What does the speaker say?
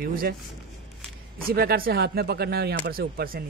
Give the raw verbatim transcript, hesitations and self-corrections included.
Use है। इसी प्रकार से हाथ में पकड़ना है और यहाँ पर से ऊपर से नीचे।